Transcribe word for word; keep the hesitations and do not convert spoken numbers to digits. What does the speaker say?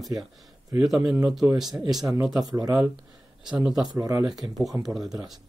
Pero yo también noto esa, esa nota floral, esas notas florales que empujan por detrás.